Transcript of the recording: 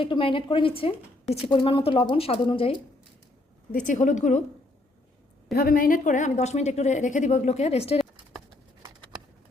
একটু ম্যারিনেট করে নিচ্ছি। দিচ্ছি পরিমাণ মতো লবণ স্বাদ অনুযায়ী, দিচ্ছি হলুদ গুঁড়ো। এভাবে ম্যারিনেট করে আমি 10 মিনিট একটু রেখে দিব এগুলোকে রেস্টে।